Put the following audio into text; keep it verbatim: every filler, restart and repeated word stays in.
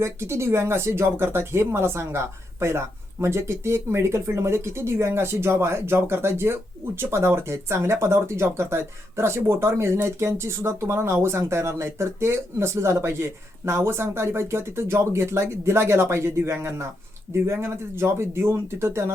किती दिव्यांग असे जॉब करतात हे मला सांगा पहिला. म्हणजे किती एक मेडिकल फील्डमध्ये किती दिव्यांग असे जॉब आहे जॉब करतायत जे उच्च पदावरती आहेत, चांगल्या पदावरती जॉब करतायत? तर असे बोटावर मेजणे आहेत की यांची सुद्धा तुम्हाला नावं सांगता येणार नाहीत. तर ते नसलं झालं पाहिजे. नावं सांगता आली पाहिजे किंवा तिथं जॉब घेतला दिला गेला पाहिजे दिव्यांगांना. दिव्यांगांना तिथे जॉब देऊन तिथं त्यांना.